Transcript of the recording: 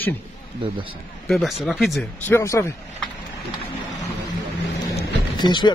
شنو؟ باب حسن. باب حسن، راك في الجزائر. سبيغه واش راه فيه؟ فيه شوية.